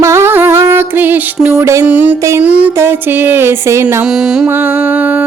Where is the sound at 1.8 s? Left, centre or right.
Right.